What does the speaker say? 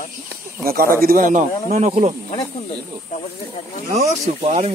না কাটা কি দিবে না? না না, খোলো। ও সুপার।